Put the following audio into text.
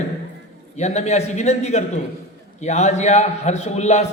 यांना मी अशी विनंती करतो की आज या हर्ष उल्हास.